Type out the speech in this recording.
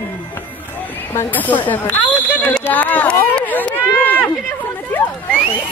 Mangas forever. I was gonna. Good job.